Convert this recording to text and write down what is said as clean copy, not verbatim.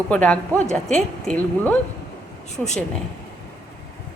রাখবো যাতে তেলগুলো শুষে নেয়।